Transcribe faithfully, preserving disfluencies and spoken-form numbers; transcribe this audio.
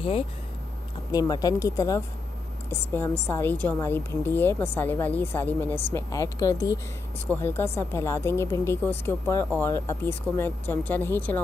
हैं अपने मटन की तरफ। इसमें हम सारी जो हमारी भिंडी है मसाले वाली, सारी मैंने इसमें ऐड कर दी। इसको हल्का सा फैला देंगे भिंडी को उसके ऊपर, और अभी इसको मैं चमचा नहीं चलाऊँ।